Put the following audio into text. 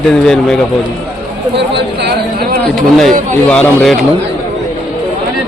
18,000 మేకపోతులు. ఇట్లున్నాయి ఈ వారం రేట్లు.